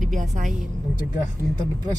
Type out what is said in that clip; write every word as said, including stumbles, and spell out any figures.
Dibiasain. Mencegah winter depression.